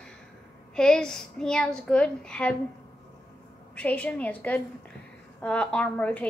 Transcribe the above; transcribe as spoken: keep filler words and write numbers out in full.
His he has good head rotation. He has good uh, arm rotation.